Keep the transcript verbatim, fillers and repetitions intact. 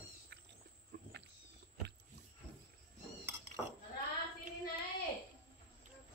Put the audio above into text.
Sini naik.